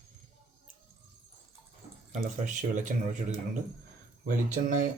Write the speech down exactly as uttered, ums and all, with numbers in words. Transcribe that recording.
നല്ല ഫ്രഷ് വെളിച്ചെണ്ണ ഒഴിച്ചെടുത്തിട്ടുണ്ട്. വെളിച്ചെണ്ണ.